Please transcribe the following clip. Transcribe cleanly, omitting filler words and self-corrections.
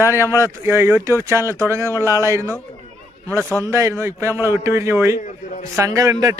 ഇതാണ് നമ്മളെ YouTube channel തുടങ്ങുന്നുള്ള ആളായിരുന്നു, നമ്മളെ സ്വന്തമായിരുന്നു. ഇപ്പം നമ്മളെ വിട്ടുപിരിഞ്ഞു പോയി. സങ്കടമുണ്ട്.